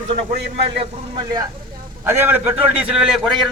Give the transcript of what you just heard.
சொன்ன குறைக்கணுமா இல்லையா? கொடுக்கணுமா இல்லையா? அதே மாதிரி பெட்ரோல் டீசல் விலையை குறைக்கிறேன்னு.